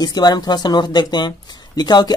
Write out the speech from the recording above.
इसके बारे में थोड़ा सा नोट देखते हैं। लिखा हो कि